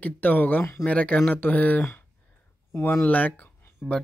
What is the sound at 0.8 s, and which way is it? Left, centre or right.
Speech, left.